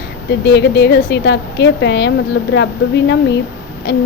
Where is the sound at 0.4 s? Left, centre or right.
Left.